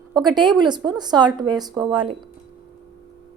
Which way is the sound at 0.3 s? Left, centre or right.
Centre.